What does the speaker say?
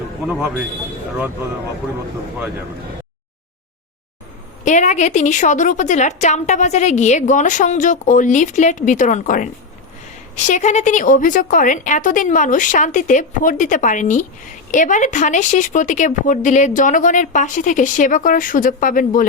কোনোভাবে রদবদল বা পরিবর্তন করা যাবে না। এর আগে তিনি সদর উপজেলার চামটা বাজারে গিয়ে গণসংযোগ ও লিফলেট বিতরণ করেন। সেখানে তিনি অভিযোগ করেন, এতদিন মানুষ শান্তিতে ভোট দিতে পারেনি, এবারে ধানের শীষ প্রতীকে ভোট দিলে জনগণের পাশে থেকে সেবা করার সুযোগ পাবেন বলে।